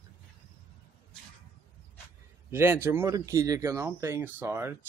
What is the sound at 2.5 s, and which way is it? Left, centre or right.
Speech, centre.